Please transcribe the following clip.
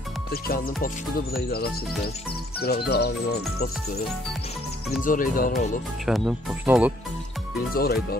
Kəndin postudur, bu da idarəsidir. Qıraqda alınan postdur. Birinci oraya idarə olub. Kəndin postu nə olub? Birinci oraya idarə.